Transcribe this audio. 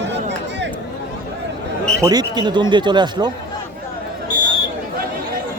ফরিদ কিন্তু দুম দিয়ে চলে আসলো।